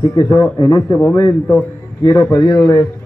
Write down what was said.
Así que yo en este momento quiero pedirles